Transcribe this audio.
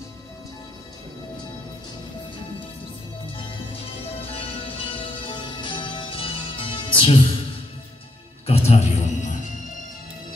Çıx qatar yoluna.